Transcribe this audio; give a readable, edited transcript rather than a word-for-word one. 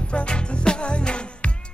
From Zion.